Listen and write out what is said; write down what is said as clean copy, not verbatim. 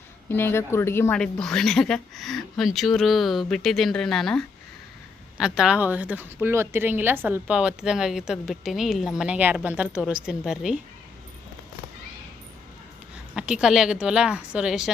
ಇನ್ನೀಗ ಕುರುಡ್ಗಿ ಮಾಡಿದ ಬೊಗಣ್ಯಾಗ ಒಂಚೂರು ಬಿಟ್ಟಿದ್ದೀನಿ ರೀ ನಾನು. ಅದು ತಳ ಅದು ಫುಲ್ ಒತ್ತಿರಂಗಿಲ್ಲ, ಸ್ವಲ್ಪ ಒತ್ತಿದಂಗೆ ಆಗಿತ್ತು, ಅದು ಬಿಟ್ಟೀನಿ. ಇಲ್ಲಿ ನಮ್ಮ ಮನೆಗೆ ಯಾರು ಬಂದಾರ ತೋರಿಸ್ತೀನಿ ಬರ್ರಿ. ಅಕ್ಕಿ ಖಾಲಿ ಆಗಿದ್ವಲ್ಲ, ಸೊ ರೇಷನ್.